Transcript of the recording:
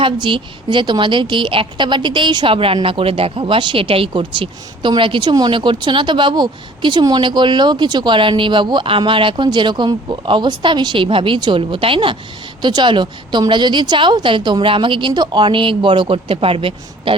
ভাবছি যে তোমাদেরকেই একটা বাটিতেই সব রান্না করে দেখাবো, আর সেটাই করছি। তোমরা কিছু মনে করছো না তো বাবু? কিছু মনে করলেও কিছু করার নেই বাবু, আমার এখন যেরকম অবস্থা আমি সেইভাবেই চলবো, তাই না? তো চলো, তোমরা যদি চাও তাহলে তোমরা আমাকে কিন্তু অনেক বড় করতে পারবে। তাহলে।